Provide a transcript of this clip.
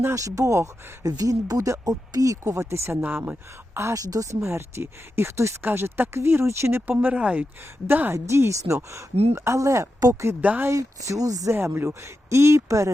Наш Бог, Він буде опікуватися нами аж до смерті. І хтось скаже, так віруючі не помирають. Да, дійсно, але покидають цю землю і перед.